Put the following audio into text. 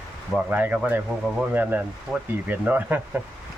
บอกหลายก็บ่ได้ผมก็บ่แม่นนั่นผู้ตีเป็นเนาะ